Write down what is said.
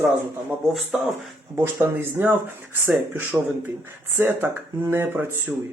Зразу там або встав, або штани зняв, все, пішов інтим. Це так не працює.